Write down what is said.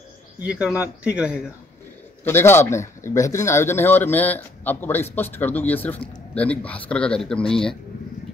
ये करना ठीक रहेगा। तो देखा आपने, एक बेहतरीन आयोजन है और मैं आपको बड़ा स्पष्ट कर दूं कि ये सिर्फ दैनिक भास्कर का कार्यक्रम नहीं है।